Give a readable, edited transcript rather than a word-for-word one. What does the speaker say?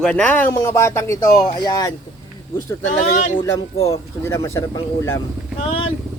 Na ang mga batang ito. Ayan. Gusto talaga yung ulam ko. Gusto nila masarap ang ulam. Tol!